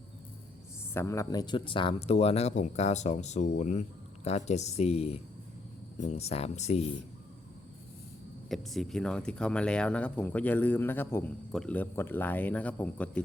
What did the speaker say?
สำหรับในชุด 3 ตัวนะครับผม 920 974 134 FC พี่น้องที่เข้ามาแล้วนะครับผมก็อย่าลืมนะครับผมกด love กดไลค์นะครับผมกดติด